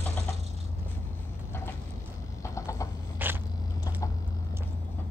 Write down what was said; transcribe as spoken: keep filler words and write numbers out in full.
(no speech)